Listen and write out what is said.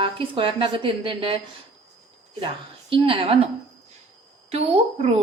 ബാക്കി സ്ക്വയറിന്റെ അകത്ത് എന്തുണ്ട്? ഇതാ ഇങ്ങനെ വന്നു. 2 root.